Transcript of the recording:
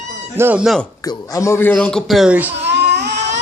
No, no. I'm over here at Uncle Perry's.